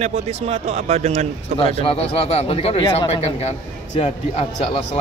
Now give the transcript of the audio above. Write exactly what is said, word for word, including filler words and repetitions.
Nepotisme atau apa dengan keberadaan Selatan-selatan. Tadi kan udah Iya, disampaikan kan. Jadi ajaklah.